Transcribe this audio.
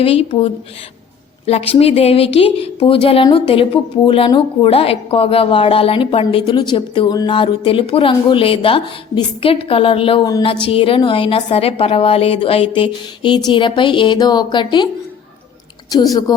లక్ష్మీదేవికి పూజలను తెలుపు పూలను కూడా ఎక్కువగా వాడాలని పండితులు చెప్తూ ఉన్నారు. తెలుపు రంగు లేదా బిస్కెట్ కలర్లో ఉన్న చీరను అయినా సరే పర్వాలేదు. అయితే ఈ చీరపై ఏదో ఒకటి చూసుకో.